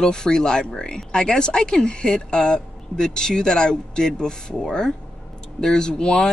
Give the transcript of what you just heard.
Free library. I guess I can hit up the two that I did before. There's one.